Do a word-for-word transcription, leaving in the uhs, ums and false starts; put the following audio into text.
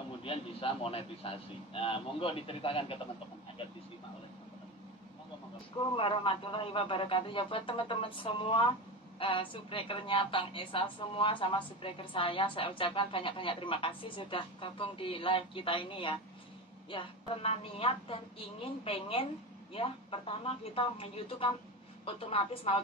Kemudian bisa monetisasi. Nah, monggo diceritakan ke teman-teman agar disimak oleh teman-teman. Monggo, monggo. Assalamualaikum warahmatullahi wabarakatuh. Ya, buat teman-teman semua, uh, subscribernya Bang Esa semua sama subscriber saya, saya ucapkan banyak-banyak terima kasih sudah gabung di live kita ini ya. Ya, karena niat dan ingin pengen ya, pertama kita nge-YouTube kan otomatis mau.